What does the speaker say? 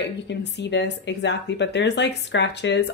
You can see this exactly, but there's like scratches.